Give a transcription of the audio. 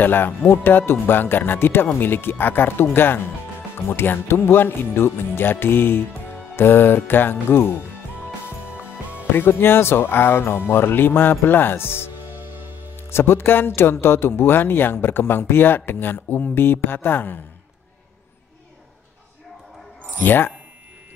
Adalah mudah tumbang karena tidak memiliki akar tunggang. Kemudian tumbuhan induk menjadi terganggu. Berikutnya soal nomor 15. Sebutkan contoh tumbuhan yang berkembang biak dengan umbi batang. Ya,